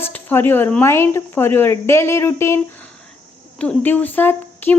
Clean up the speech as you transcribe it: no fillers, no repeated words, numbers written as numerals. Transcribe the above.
For your mind, for your daily routine. दिवसात.